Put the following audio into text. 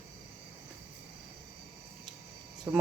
So.